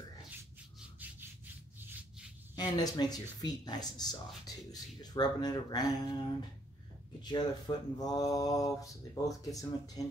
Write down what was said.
And this makes your feet nice and soft too. So you're just rubbing it around. Get your other foot involved so they both get some attention.